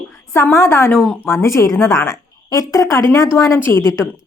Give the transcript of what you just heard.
സമാധാനവും വന്നു ചേരുന്നതാണ്. എത്ര കഠിനാധ്വാനം ചെയ്തിട്ടും